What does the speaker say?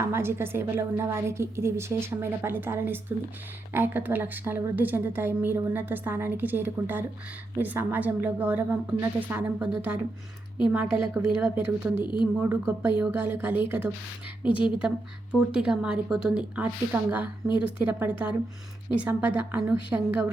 సామాజిక సేవలో ఉన్నవారికి ఇది విశేషమైన ఫలితాలను ఇస్తుంది. నాయకత్వ లక్షణాలు వృద్ధి చెందుతాయి. మీరు ఉన్నత స్థానానికి చేరుకుంటారు. మీరు సమాజంలో గౌరవం, ఉన్నత స్థానం పొందుతారు. మీ మాటలకు విలువ పెరుగుతుంది. ఈ మూడు గొప్ప యోగాల కలయికతో మీ జీవితం పూర్తిగా మారిపోతుంది. ఆర్థికంగా మీరు స్థిరపడతారు. మీ సంపద అనూహ్యంగా.